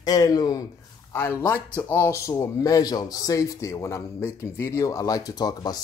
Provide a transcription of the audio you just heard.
And I like to also measure safety when I'm making video. I like to talk about